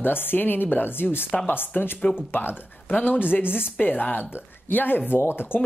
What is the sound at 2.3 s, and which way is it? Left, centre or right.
Speech, left.